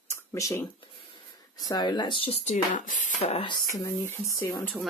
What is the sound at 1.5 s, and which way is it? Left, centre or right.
Speech, left.